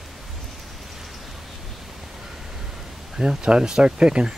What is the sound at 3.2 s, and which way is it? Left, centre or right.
Speech, right.